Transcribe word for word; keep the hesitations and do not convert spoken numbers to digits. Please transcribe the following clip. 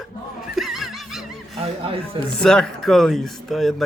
Zach Collins, to jednak.